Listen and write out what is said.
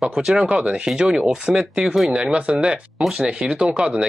こちらのカードね、非常におすすめっていう風になりますんで、もしね、ヒルトンカードね、